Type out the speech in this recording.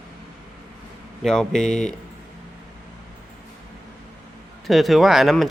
เดี๋ยวเอาไป เธอว่าอันนั้นมัน